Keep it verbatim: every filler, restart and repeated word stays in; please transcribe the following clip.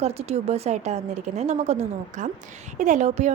കുറച്ച് ട്യൂബേഴ്സായിട്ടാണ് വന്നിരിക്കുന്നത്. നമുക്കൊന്ന് നോക്കാം. ഇത് എലോപ്പിയോ.